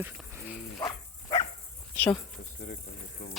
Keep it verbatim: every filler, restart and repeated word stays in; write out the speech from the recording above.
Що? Це.